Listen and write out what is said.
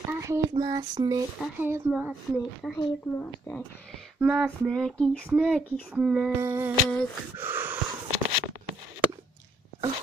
I have my snack, I have my snack, I have my snack, my snacky, snacky snack.